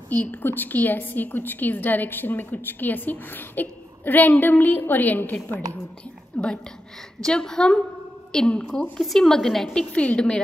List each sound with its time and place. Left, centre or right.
0.1 s a woman's voice: left
6.3 s a woman's voice: centre
9.0 s a woman's voice: centre
9.9 s a woman's voice: left